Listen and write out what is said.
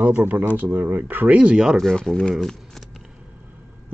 I hope I'm pronouncing that right. Crazy autograph on that.